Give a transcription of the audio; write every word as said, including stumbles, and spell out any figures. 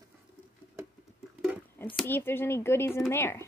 And see if there's any goodies in there.